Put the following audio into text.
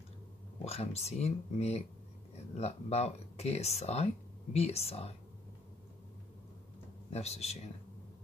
و50 لا KSI PSI. نفس الشيء هنا.